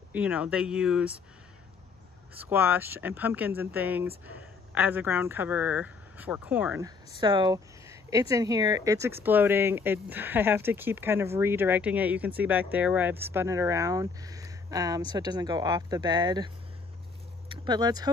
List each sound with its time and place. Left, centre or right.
0.1 s speech: centre
2.4 s speech: centre
17.6 s speech: centre